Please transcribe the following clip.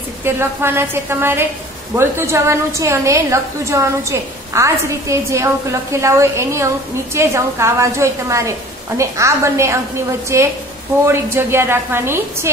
70 લખવાના છે. તમારે બોલતું જવાનું છે અને લખતું જવાનું છે. આ જ રીતે જે અંક લખેલા હોય એની અંક નીચે જ અંક આવવા જોઈએ તમારે, અને આ બંને અંકની વચ્ચે થોડીક જગ્યા રાખવાની છે.